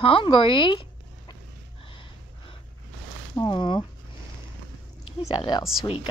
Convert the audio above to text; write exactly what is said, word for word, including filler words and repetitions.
Hungry? Oh, he's a little sweet guy.